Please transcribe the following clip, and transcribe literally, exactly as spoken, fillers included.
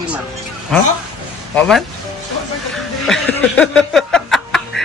Ha? Paman?